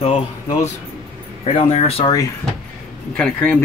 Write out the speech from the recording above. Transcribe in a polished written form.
So those right down there, sorry, I'm kind of crammed.